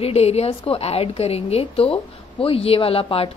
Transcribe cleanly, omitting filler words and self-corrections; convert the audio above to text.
Areas को add करेंगे तो वो ये वाला पार्ट।